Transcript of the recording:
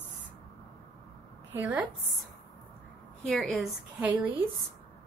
Caleb's. Here is Kaylee's.